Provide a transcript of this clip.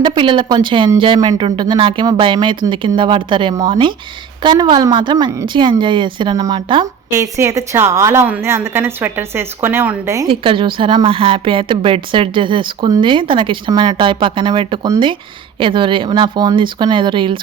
అంటే పిల్లలకు కొంచెం ఎంజాయ్మెంట్ ఉంటుంది. నాకేమో భయం అవుతుంది కింద పడతారేమో అని, కానీ వాళ్ళు మాత్రం మంచిగా ఎంజాయ్ చేసారన్నమాట. ఏసీ అయితే చాలా ఉంది, అందుకని స్వెటర్స్ వేసుకునే ఉండే. ఇక్కడ చూసారా, మా హ్యాపీ అయితే బెడ్ సెట్ చేసేసుకుంది. తనకి ఇష్టమైన టాయ్ పక్కన పెట్టుకుంది. ఏదో నా ఫోన్ తీసుకొని ఏదో రీల్స్.